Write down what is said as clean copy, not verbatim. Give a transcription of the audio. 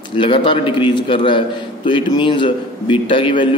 लगातार डिक्रीज कर रहा है, तो it means beta की वैल्यू।